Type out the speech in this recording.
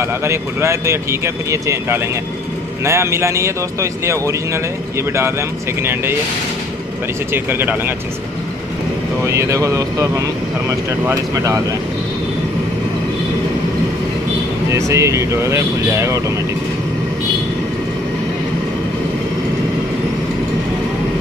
अगर ये खुल रहा है तो ये ठीक है, फिर ये चेन डालेंगे। नया मिला नहीं है दोस्तों, इसलिए ओरिजिनल है, ये भी डाल रहे हैं हम, सेकंड हैंड है ये, पर इसे चेक करके डालेंगे अच्छे से। तो ये देखो दोस्तों, अब हम थर्मोस्टेट वाल इसमें डाल रहे हैं। जैसे ये हीट होएगा ये खुल जाएगा ऑटोमेटिक।